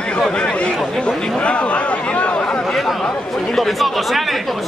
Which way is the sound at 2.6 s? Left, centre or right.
Centre.